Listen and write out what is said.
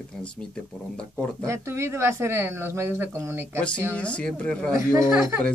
Transmite por onda corta. Ya tu vida va a ser en los medios de comunicación. Pues sí, ¿no? Siempre radio,